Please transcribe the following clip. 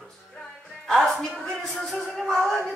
Аз никога не съм се занимавала.